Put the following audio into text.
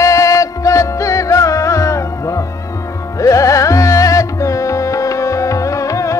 قطرہ۔ واہ۔